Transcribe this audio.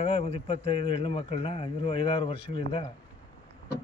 ಒಂದು 25 ಹೆಣ್ಣು ಮಕ್ಕಳನ್ನ ಇವರು 5-6 ವರ್ಷಗಳಿಂದ.